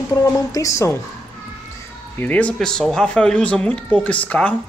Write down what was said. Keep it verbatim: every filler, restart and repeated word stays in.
Por uma manutenção. Beleza, pessoal? O Rafael, ele usa muito pouco esse carro.